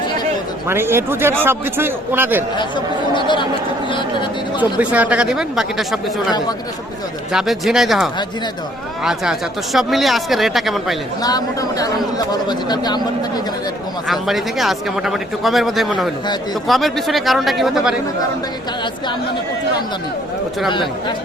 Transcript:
মানে A to Z সবকিছুই ওনাদের। হ্যাঁ, সব কিছু ওনাদের, আমরা 24,000 টাকা দিয়ে দেবো। 24,000 টাকা দিবেন, বাকিটা সবকিছু ওনাদের। হ্যাঁ, বাকিটা সব কিছু ওদের। যাবে ঝিনাইদহ। হ্যাঁ, ঝিনাইদহ। আচ্ছা, তো সব মিলিয়ে আজকে রেটটা কেমন পাইলেন? না, মোটামুটি আলহামদুলিল্লাহ ভালো পাচ্ছি। কালকে আমবাড়ি থেকে এখানে রেট কম আছে। আমবাড়ি থেকে আজকে মোটামুটি একটু কমের মধ্যে মনে হলো। হ্যাঁ, জি। তো কমের পিছনে কারণটা কি হতে পারে? কারণটা কি, আজকে আমদানি, প্রচুর আমদানি। প্রচুর আমদানি।